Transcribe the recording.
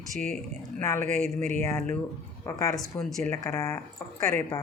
4-5 మిరియాలు, ఒక అర స్పూన్ జీలకర్ర, ఒక కరివేపాకు.